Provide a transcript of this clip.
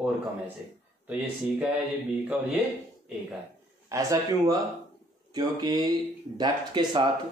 और कम ऐसे। तो ये सी का है, ये बी का और ये ए का है। ऐसा क्यों हुआ? क्योंकि डेप्थ के साथ।